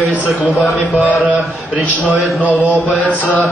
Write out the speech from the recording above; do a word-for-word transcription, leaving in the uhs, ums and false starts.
Клубами пара, речное дно лопается.